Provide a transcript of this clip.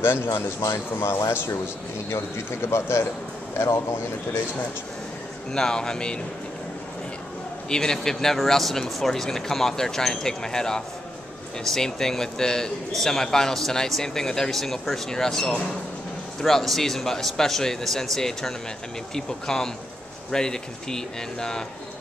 Revenge on his mind from last year was, did you think about that at all going into today's match? No, I mean, even if you've never wrestled him before, he's going to come out there trying to take my head off. And same thing with the semifinals tonight. Same thing with every single person you wrestle throughout the season, but especially this NCAA tournament. I mean, people come ready to compete, and